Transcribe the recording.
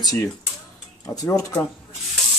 Отвертка.